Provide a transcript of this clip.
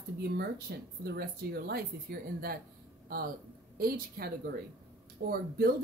To be a merchant for the rest of your life if you're in that age category, or building.